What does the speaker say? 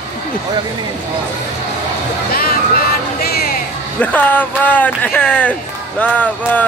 Oh, yang ini. 8D. 8S. 8.